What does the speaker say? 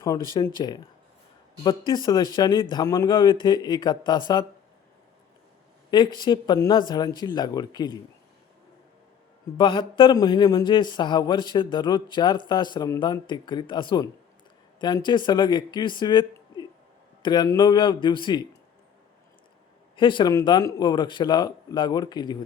फाउंडेशनचे 32 सदस्यांनी धामणगाव येथे एका तासात 150 झाडांची लागवड केली. 72 महिने म्हणजे 6 वर्ष दररोज 4 तास श्रमदान ते करीत असून त्यांचे सलग 21वे 93व्या दिवशी हे श्रमदान व वृक्ष लागवड केली होती.